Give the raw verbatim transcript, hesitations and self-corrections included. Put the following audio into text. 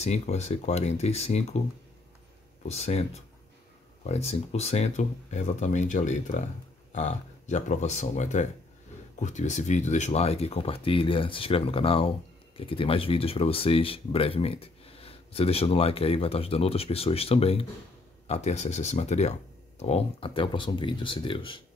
Cinco vai ser quarenta e cinco por cento. quarenta e cinco por cento é exatamente a letra A de aprovação no E T E. Curtiu esse vídeo? Deixa o like, compartilha, se inscreve no canal, que aqui tem mais vídeos para vocês brevemente. Você deixando o like aí vai estar ajudando outras pessoas também a ter acesso a esse material, tá bom? Até o próximo vídeo, se Deus.